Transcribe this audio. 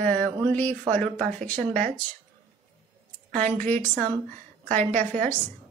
Only followed Perfection batch and read some current affairs.